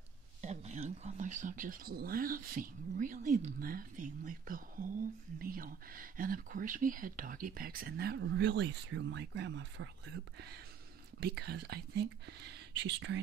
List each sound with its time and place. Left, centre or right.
1.1 s speech: right